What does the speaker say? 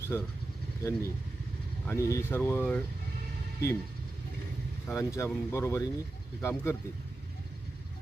Sir यांनी आणि ही सर्व टीम सरांच्या बरोबरीने हे काम करते.